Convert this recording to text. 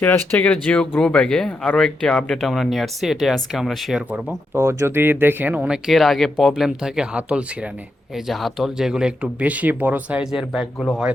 সিরাজটেকের Jio grow ব্যাগে আরও একটি আপডেট আমরা নিয়ে আসছি, এটি আজকে আমরা শেয়ার করব। তো যদি দেখেন অনেকের আগে প্রবলেম থাকে হাতল ছিঁড়ানে, এই যে হাতল যেগুলো একটু বেশি বড় সাইজের ব্যাগগুলো হয়ে।